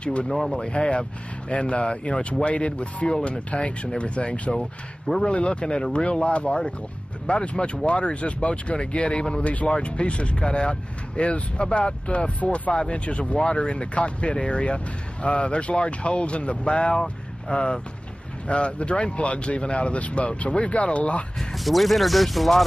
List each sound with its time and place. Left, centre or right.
0.0 s speech: left
4.6 s speech: centre
5.2 s speech: left
21.6 s speech: centre